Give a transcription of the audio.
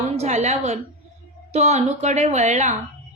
झाल्यावर तो अनुकडे वळला.